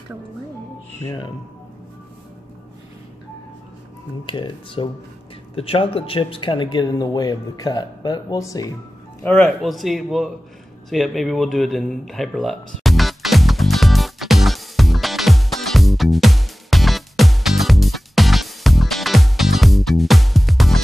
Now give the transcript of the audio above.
Delish. Yeah. Okay, so the chocolate chips kind of get in the way of the cut, but we'll see. All right, we'll see. We'll see it. Maybe we'll do it in hyperlapse.